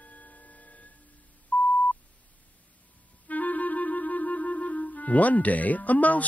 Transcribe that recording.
One day, a mouse